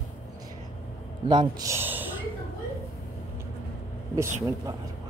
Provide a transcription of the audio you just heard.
Lunch. Bismillah.